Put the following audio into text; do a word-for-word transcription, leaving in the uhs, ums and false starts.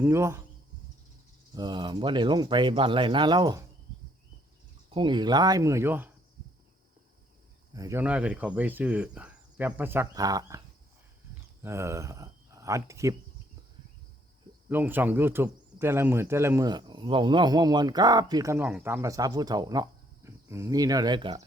อยู่ เออบ่ได้ลงไปบ้านไร่นาเรา คงอีกหลายมื้ออยู่ เอ่อเจ้าน้อยก็สิเข้าไปซื้อแป๊บมาซักผ้า เอ่ออัดคลิป ลงช่อง YouTube แต่ละมื้อแต่ละมื้อเว้านัวหัวมวนกับพี่กับน้องตามภาษาผู้เฒ่าเนาะ อืมมีแนวใดก็